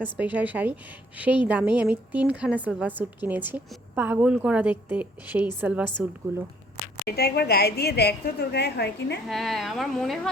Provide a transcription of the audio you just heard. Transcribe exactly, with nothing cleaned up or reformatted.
Special sari, সেই দামেই আমি তিনখানা সালোয়ার স্যুট কিনেছি। পাগল করা দেখতে সেই সালোয়ার স্যুটগুলো। এটা একবার গায়ে দিয়ে দেখ তো তোর গায়ে হয় কিনা। হ্যাঁ, আমার মনে হয়।